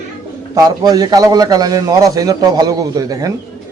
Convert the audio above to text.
তারপর এই যে কালো কালো কালারের নর আছে, এই নরটাও ভালো কবুতর দেখেন।